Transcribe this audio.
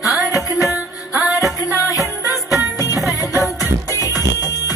हाँ रखना, हाँ रखना हिंदुस्तानी पहनो जुत्ती।